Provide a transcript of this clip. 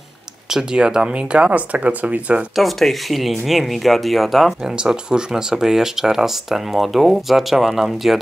Czy dioda miga? A z tego co widzę, to w tej chwili nie miga dioda, więc otwórzmy sobie jeszcze raz ten moduł. Zaczęła nam dioda